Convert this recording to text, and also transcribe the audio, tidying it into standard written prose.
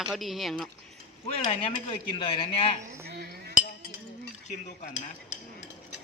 เขาดีแห้งเนาะ อุ้ยอะไรเนี่ยไม่เคยกินเลยนะเนี่ย ชิมดูก่อนนะ